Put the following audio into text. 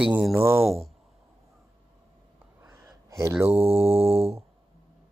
You know. Hello.